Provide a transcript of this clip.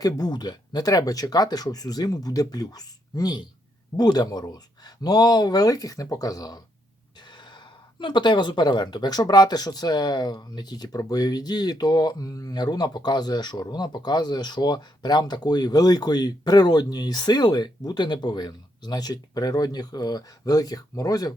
Буде. Не треба чекати, що всю зиму буде плюс. Ні. Буде мороз. Но великих не показав. Ну і по Тейвазу перевернуто. Якщо брати, що це не тільки про бойові дії, то руна показує, що? Руна показує, що прям такої великої природньої сили бути не повинно. Значить, природних великих морозів.